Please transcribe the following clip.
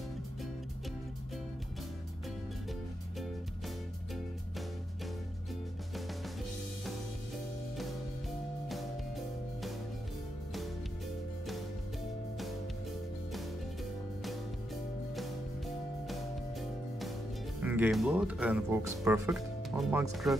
Game load and works perfect on max graphics.